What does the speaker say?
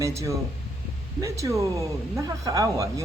Medyo nakakaawa.